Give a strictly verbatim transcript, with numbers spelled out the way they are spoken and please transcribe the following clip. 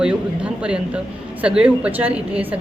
वयोवृद्धांपर्यंत सगळे उपचार इथे.